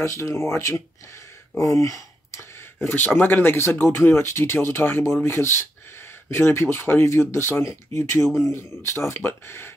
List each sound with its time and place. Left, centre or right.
0.0 s speech: left
2.8 s speech: left
3.5 s speech: left